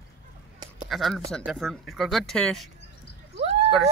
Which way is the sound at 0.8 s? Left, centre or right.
Centre.